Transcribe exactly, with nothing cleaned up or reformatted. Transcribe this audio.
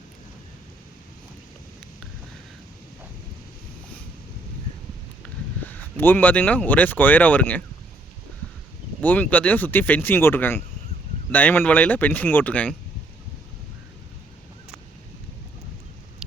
பூமி பார்த்திங்கன்னா ஒரே ஸ்கொயராக வருங்க. பூமிக்கு பார்த்தீங்கன்னா சுற்றி ஃபென்சிங் போட்டிருக்காங்க. டைமண்ட் வலையில் ஃபென்சிங் போட்டிருக்காங்க.